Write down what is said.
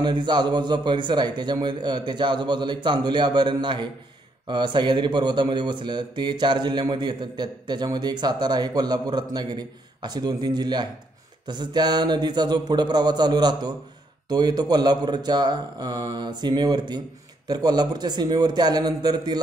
नदीचा आजूबाजूचा परिसर आहे त्याच्यामध्ये त्याच्या आजूबाजूला एक चांदोली अभयारण्य आहे, सह्याद्री पर्वतामध्ये वसलेलं. ते 4 जिल्ह्यामध्ये येतं. त्याच्यामध्ये एक सातारा आहे, कोल्हापूर, रत्नागिरी असे 2-3 जिल्हे आहेत. तसंच त्या नदीचा जो पुढं प्रवाह चालू राहतो तो येतो कोल्हापूरच्या सीमेवरती. तर कोल्हापूरच्या सीमेवरती आल्यानंतर तिला.